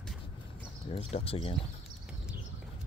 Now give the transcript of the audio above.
There's ducks again.